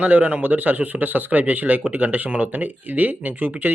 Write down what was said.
ఎవరైనా మొదటిసారి చూస్తుంటే సబ్స్క్రైబ్ చేసి లైక్ కొట్టి గంట సింబల్ అవుతుంది. ఇది నేను చూపించేది.